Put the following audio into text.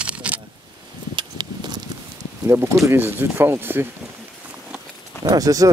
Il y a beaucoup de résidus de fonte ici. Ah, c'est ça.